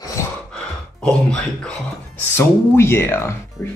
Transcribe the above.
Oh my God. So yeah.